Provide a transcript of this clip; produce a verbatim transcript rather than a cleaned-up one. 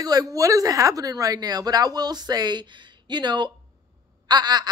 Like, what is happening right now? But I will say, you know, I, I,